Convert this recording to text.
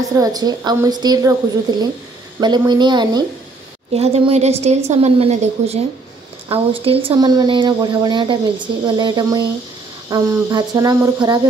ଅଛି। ଆଉ ମୁଇଁ ଷ୍ଟିଲ୍ର ଖୋଜୁଥିଲି ବେଲେ ମୁଇଁ ନେଇ ଆନି। ଇହାଦେ ମୁଇଁ ଏଇଟା ଷ୍ଟିଲ୍ ସାମାନ ମାନେ ଦେଖୁଛେଁ। ଆଉ ଷ୍ଟିଲ୍ ସାମାନ ମାନେ ଏଇନା ବଢ଼ିଆ ବଢ଼ିଆଟା ମିଲସି। ବେଲେ ଏଇଟା ମୁଇଁ ଭାତ ଛନା ମୋର୍ ଖରାପ।